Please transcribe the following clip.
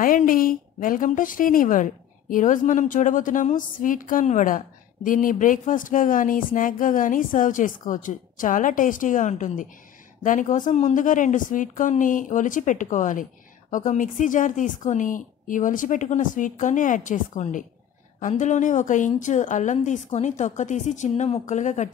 Hi అండి, welcome to Srini world. ఈరోజు మనం చూడబోతున్నాము స్వీట్ కార్న్ వడ. దీన్ని బ్రేక్ఫాస్ట్గా కానీ స్నాక్గా కానీ సర్వ్ చేసుకోవచ్చు. చాలా టేస్టీగా ఉంటుంది. దానికోసం ముందుగా 2 స్వీట్ కార్న్ని ఒలిచి పెట్టుకోవాలి. ఒక మిక్సీ జార్ తీసుకొని ఈ ఒలిచి పెట్టుకున్న స్వీట్ కార్న్ని యాడ్ చేసుకోండి. అందులోనే 1 ఇంచు అల్లం తీసుకొని తొక్క తీసి చిన్న ముక్కలుగా కట్